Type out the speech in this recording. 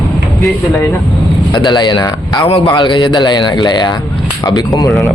Di, dalay na. Ah, dalaya na. Ako magbakal kasi dalaya na, glaya. Sabi ko mo lang na.